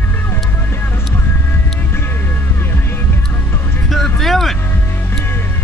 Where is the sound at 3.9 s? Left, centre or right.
Centre.